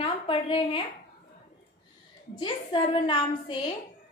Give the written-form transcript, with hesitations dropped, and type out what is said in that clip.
नाम पढ़ रहे हैं। जिस सर्वनाम से।